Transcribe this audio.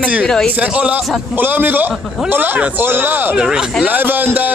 Me quiero ir. Say hola, hola amigo. Hola, hola. Live and